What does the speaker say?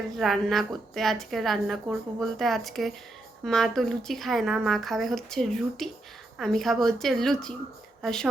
রান্না করতে। আজকে রান্না করব বলতে আজকে মা তো লুচি খায় না, মা খাবে হচ্ছে রুটি, আমি খাবো হচ্ছে লুচি। আর।